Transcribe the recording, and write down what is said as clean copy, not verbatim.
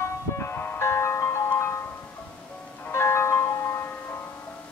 (no speech)